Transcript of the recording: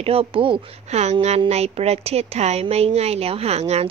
တော့ဘူး။ หางานในประเทศไทยไม่ง่ายแล้ว หางาน